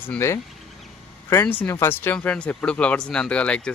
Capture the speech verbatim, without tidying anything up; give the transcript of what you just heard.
Friends, నేను first time friends ఎప్పుడు ఫ్లవర్స్ని అంతగా లైక్.